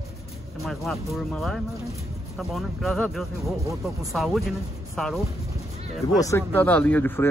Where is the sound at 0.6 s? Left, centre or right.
Centre.